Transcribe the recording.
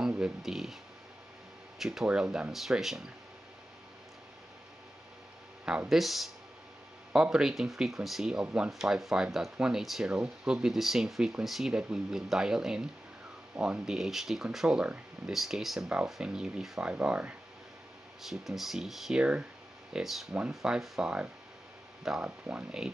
With the tutorial demonstration. Now this operating frequency of 155.180 will be the same frequency that we will dial in on the HD controller, in this case the Baofeng UV-5R. As you can see here, it's 155.180.